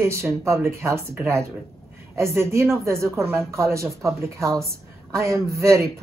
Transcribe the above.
Public Health graduate. As the Dean of the Zuckerman College of Public Health, I am very